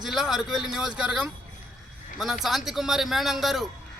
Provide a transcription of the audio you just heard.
జిల్లా అరకువ్యాలీ నియోజకవర్గం మన శాంతికుమారి మేడం గారు.